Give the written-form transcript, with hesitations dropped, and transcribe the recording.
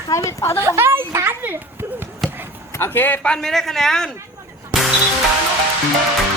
ใครเป็นต่อต้องไอ้ฉัน โอเค ปั้นไม่ได้คะแนน